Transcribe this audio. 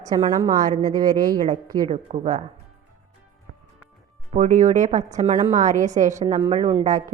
പച്ചമണം മാറുന്നത് വരെ ഇളക്കിയെടുക്കുക. പൊടിയുടെ പച്ചമണം മാറിയ ശേഷം നമ്മൾ ഉണ്ടാക്കി.